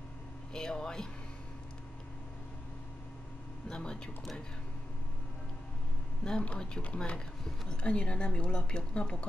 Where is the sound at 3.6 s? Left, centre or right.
Centre.